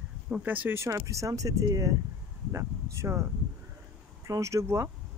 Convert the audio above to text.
Donc la solution la plus simple, c'était là, sur planche de bois.